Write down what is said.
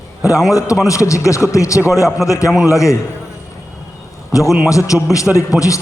আরে আমাদের তো মানুষকে জিজ্ঞেস করতে ইচ্ছে করে আপনাদের কেমন লাগে যখন মাসের 24 তারিখ 25।